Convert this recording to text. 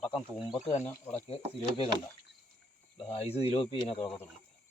തുടക്കം തുമ്പത്ത് തന്നെ ഉടക്കി സിലോപ്പിയെ കണ്ട സൈസ് സിലോപ്പി ഇതിനെ തുടക്കത്തുള്ളൂ.